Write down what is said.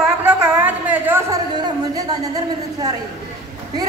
आप लोग आवाज में जोश और जुनून मुझे नजर में आ रही। फिर।